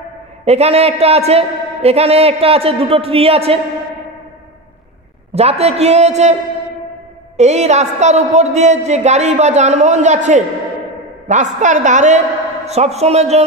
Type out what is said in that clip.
এখানে একটা আছে, এখানে একটা আছে, দুটো ট্রি আছে। যাতে কি হয়েছে, এই রাস্তার উপর দিয়ে যে গাড়ি বা যানবাহন যাচ্ছে, রাস্তার ধারে সবসময়ের জন্য।